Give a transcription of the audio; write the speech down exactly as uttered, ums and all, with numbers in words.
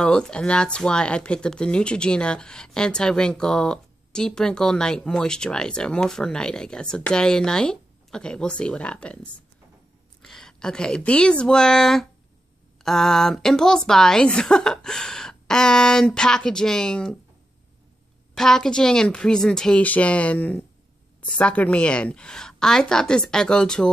And that's why I picked up the Neutrogena Anti-Wrinkle Deep Wrinkle Night Moisturizer. More for night, I guess. So day and night. Okay, we'll see what happens. Okay, these were um, impulse buys and packaging, packaging and presentation suckered me in. I thought this Eco Tool